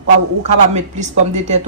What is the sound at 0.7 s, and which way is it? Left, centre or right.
Speech, centre.